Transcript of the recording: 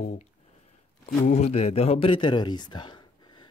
Kurde, dobry terrorista.